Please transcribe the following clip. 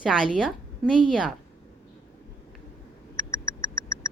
Chaliyar, Neyyar.